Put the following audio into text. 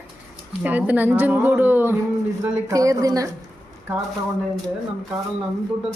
ಇವತ್ತು ನಂಜನಗೂಡು ನಿಮ್ಮ ಇದರಲ್ಲಿ ತೇರ್ ದಿನ. ಕಾರ್ ತಗೊಂಡೆ ಅಂದರೆ ನನ್ನ ಕಾರಲ್ಲಿ ನನ್ನ ದುಡ್ಡಲ್ಲಿ.